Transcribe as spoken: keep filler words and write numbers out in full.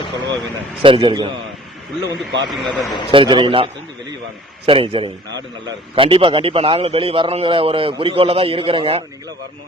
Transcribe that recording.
சொல்லவா வேணும். சரி சரிங்க. உள்ள வந்து பாத்தீங்கன்னா தான் தெரியும். சரி, சரிங்கண்ணா. தெரிஞ்சு வெளியே வாங்க. சரிங்க சரிங்க. நாடு நல்லா இருக்கும். கண்டிப்பா கண்டிப்பா நாங்களும் வெளியே வரணுங்கிற ஒரு குறிக்கோள்ல தான் இருக்கிறோங்க. நீங்களா வரணும்.